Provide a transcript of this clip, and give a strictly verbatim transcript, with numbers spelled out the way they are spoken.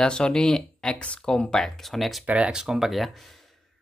Sony X Compact, Sony Xperia X Compact ya.